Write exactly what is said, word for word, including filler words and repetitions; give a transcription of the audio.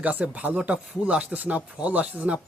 গাছে ভালো একটা ফুল আসতেছে না, ফল আসতেছে না।